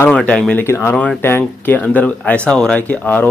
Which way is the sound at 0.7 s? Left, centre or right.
Left.